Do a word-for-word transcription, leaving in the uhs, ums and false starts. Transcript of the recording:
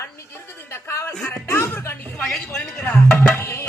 அன்னைக்கு இருக்குது இந்த காவல்காரன் டாபருக்கு அன்னைக்கு. எதுக்கு நிக்கிறா?